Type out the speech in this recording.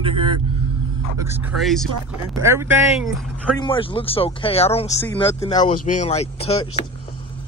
Under here looks crazy. Everything pretty much looks okay. I don't see nothing that was being like touched.